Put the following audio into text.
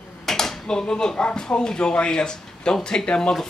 Look, look, look, I told your ass, don't take that mother.